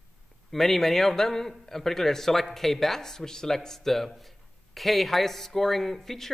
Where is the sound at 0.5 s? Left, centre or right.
Centre.